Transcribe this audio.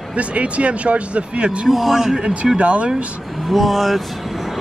This ATM charges a fee of $202. What?